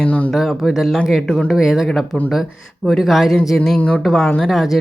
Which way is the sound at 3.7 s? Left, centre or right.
Left.